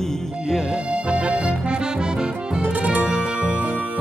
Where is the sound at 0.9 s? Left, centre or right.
Right.